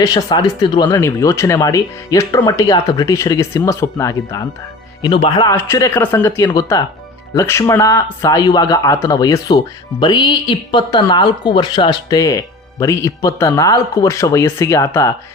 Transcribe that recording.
ಸಾಧಿಸ್ತಿದ್ರು ಅಂದ್ರೆ ನೀವು ಯೋಚನೆ ಮಾಡಿ ಎಷ್ಟರ ಮಟ್ಟಿಗೆ ಆತ ಬ್ರಿಟಿಷರಿಗೆ ಸಿಂಹ ಸ್ವಪ್ನ ಆಗಿದ್ದ ಅಂತ. ಇನ್ನು ಬಹಳ ಆಶ್ಚರ್ಯಕರ ಸಂಗತಿ ಏನು ಗೊತ್ತಾ? ಲಕ್ಷ್ಮಣ ಸಾಯುವಾಗ ಆತನ ವಯಸ್ಸು ಬರೀ 24 ವರ್ಷ ಅಷ್ಟೇ. ಬರೀ 24 ವರ್ಷ ವಯಸ್ಸಿಗೆ ಆತ.